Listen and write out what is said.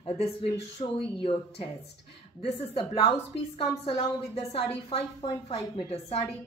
This will show your taste. This is the blouse piece comes along with the saree, 5.5 meter saree.